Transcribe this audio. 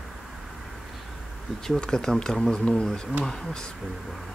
И тетка там тормознулась. О, господи боже.